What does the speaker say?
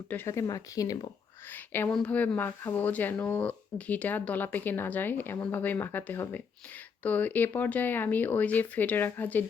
দুধটার সাথে মাখিয়ে নেব। এমনভাবে মাখাবো যেন ঘিটা দলা পেকে না যায়, এমনভাবেই মাখাতে হবে। তো এ পর্যায়ে আমি ওই যে ফেটে রাখা যে